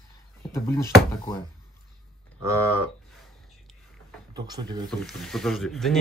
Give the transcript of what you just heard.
Это, блин, что такое? Только что тебе это... Подожди. Да не.